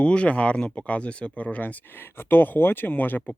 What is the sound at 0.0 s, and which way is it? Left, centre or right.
Speech, centre.